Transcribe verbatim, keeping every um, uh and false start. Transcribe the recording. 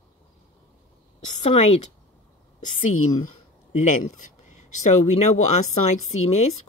Side seam length. So we know what our side seam is.